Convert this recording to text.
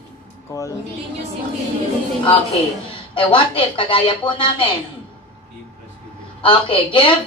Call. Okay. Eh, what if, kagaya po namin? Okay, give.